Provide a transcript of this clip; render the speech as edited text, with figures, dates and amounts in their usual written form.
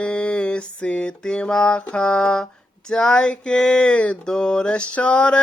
স্মৃতি মাখা যায় কি দূরে সরে।